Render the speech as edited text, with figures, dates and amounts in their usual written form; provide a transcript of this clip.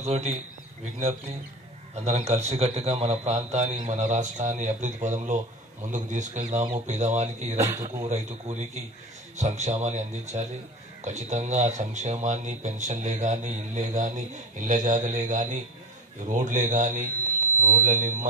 తోటి విజ్ఞప్తి, అందరం కలిసికట్టుగా మన ప్రాంతాన్ని, మన రాష్ట్రాన్ని అభివృద్ధి పదంలో ముందుకు తీసుకెళ్దాము. పేదవానికి, రైతుకు, రైతు కూలికి సంక్షేమాన్ని అందించాలి. ఖచ్చితంగా సంక్షేమాన్ని పెన్షన్లే కానీ, ఇళ్ళే కానీ, ఇళ్ళ జాగలే కానీ, రోడ్లే కానీ, రోడ్ల నిర్మాణం.